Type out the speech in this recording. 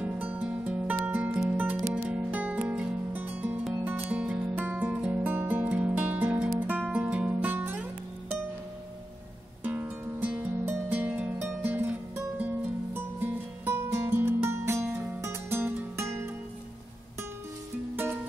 (no speech)